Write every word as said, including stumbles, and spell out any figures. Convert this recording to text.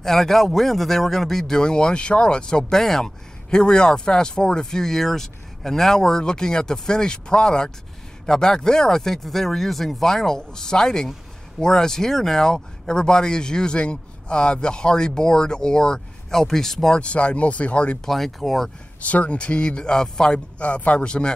And I got wind that they were gonna be doing one in Charlotte. So bam, here we are, fast forward a few years, and now we're looking at the finished product. Now back there, I think that they were using vinyl siding, whereas here now, everybody is using uh, the Hardie board or L P SmartSide, mostly Hardie plank or CertainTeed uh, fib-, uh, fiber cement.